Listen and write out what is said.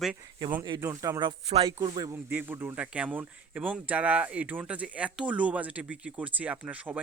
এবং এই ড্রোনটা আমরা ফ্লাই করব এবং দেখব ড্রোনটা কেমন। এবং যারা এই ড্রোনটা যে এত লো বাজেটে বিক্রি করছি, আপনারা সবাই।